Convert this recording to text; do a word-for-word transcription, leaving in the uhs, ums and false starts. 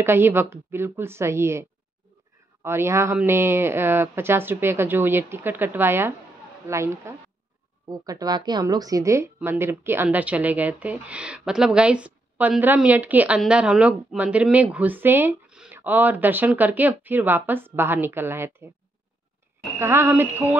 का ही वक्त बिल्कुल सही है। और यहाँ हमने पचास रुपये का जो ये टिकट कटवाया लाइन का, वो कटवा के हम लोग सीधे मंदिर के अंदर चले गए थे। मतलब गाइस पंद्रह मिनट के अंदर हम लोग मंदिर में घुसे और दर्शन करके फिर वापस बाहर निकल आए थे। कहाँ हमें थोड़ा।